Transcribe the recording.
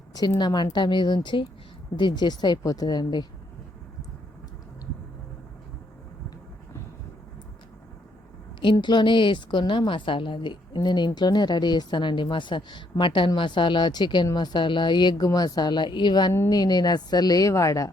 చిన్న మంట మీద ఉంచి దించేస్తే అయిపోతుందండి. ఇంట్లోనే వేసుకున్న మసాలా అది నేను ఇంట్లోనే రెడీ చేస్తానండి. Mutton masala, chicken masala, egg masala ఇవన్నీ నేను అస్సలే వాడా.